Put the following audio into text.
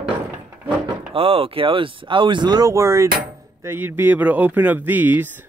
Oh, okay. I was a little worried that you'd be able to open up these.